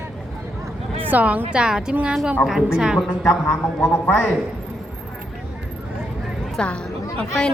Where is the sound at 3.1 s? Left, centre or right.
Centre.